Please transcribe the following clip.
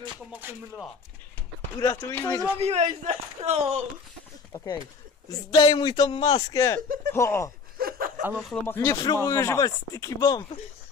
Uratujmy go. Zrobiłeś ze mną? Okej. Zdejmuj tą maskę! Ho! Nie próbuj używać sticky bomb!